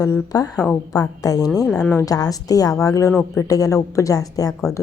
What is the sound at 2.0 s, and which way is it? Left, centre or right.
A woman's voice, left.